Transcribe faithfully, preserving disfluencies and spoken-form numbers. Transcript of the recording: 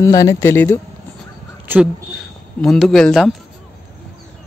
ఉందని తెలీదు. చూ ముందుకు వెళ్దాం.